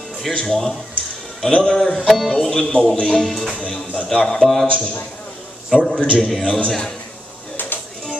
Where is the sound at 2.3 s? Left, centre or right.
Centre.